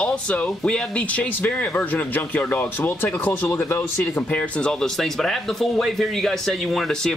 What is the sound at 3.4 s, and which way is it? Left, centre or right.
Speech, left.